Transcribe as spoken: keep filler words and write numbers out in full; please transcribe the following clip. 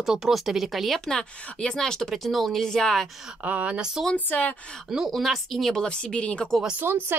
Просто великолепно. Я знаю, что Протинол нельзя э, на солнце. Ну, у нас и не было в Сибири никакого солнца.